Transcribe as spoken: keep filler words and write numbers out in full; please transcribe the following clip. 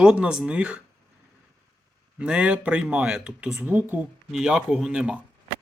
Жодна з них не приймає, тобто звуку ніякого нема.